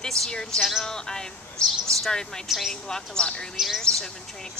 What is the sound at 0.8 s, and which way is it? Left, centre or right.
Speech, centre.